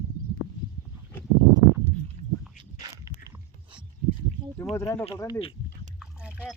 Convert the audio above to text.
Timothy రండి, ఒకరు రండి.